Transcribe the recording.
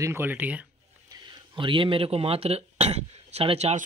Quality है। और ये मेरे को मात्र 450।